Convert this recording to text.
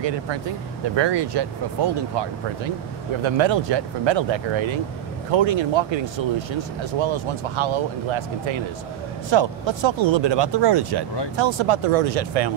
Corrugated printing, the VarioJet for folding carton printing, we have the Metal Jet for metal decorating, coating and marketing solutions, as well as ones for hollow and glass containers. So let's talk a little bit about the RotaJET. Right. Tell us about the RotaJET family.